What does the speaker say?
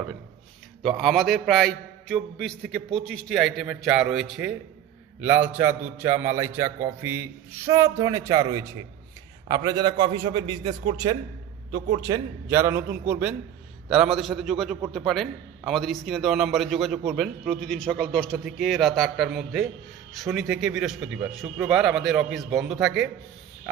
পারবেন। তো আমাদের প্রায় 24 থেকে 25টি আইটেমের চা রয়েছে। লাল চা, দুধ চা, মালাই চা, কফি, সব ধরনের চা রয়েছে। আপনারা যারা কফি শপের বিজনেস করছেন তো করছেন, যারা নতুন করবেন তারা আমাদের সাথে যোগাযোগ করতে পারেন। আমাদের স্ক্রিনে দেওয়া নাম্বারে যোগাযোগ করবেন। প্রতিদিন সকাল 10টা থেকে রাত 8টার মধ্যে, শনি থেকে বৃহস্পতিবার। শুক্রবার আমাদের অফিস বন্ধ থাকে।